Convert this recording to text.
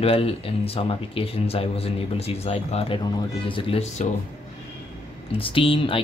Well, in some applications I wasn't able to see the sidebar. I don't know, it was just a glitch. So in Steam I